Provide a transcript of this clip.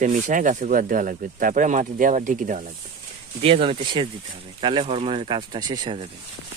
মিশায় গাছের গোড়া দেওয়া লাগবে, তারপরে মাটি দিয়ে আবার ঢেকে দেওয়া লাগবে, দিয়ে জমিতে সেচ দিতে হবে, তাহলে হরমোনের কাজটা শেষ হয়ে যাবে।